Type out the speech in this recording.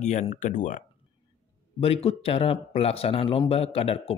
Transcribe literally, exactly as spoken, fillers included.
Bagian kedua. Berikut cara pelaksanaan lomba Kadarkum.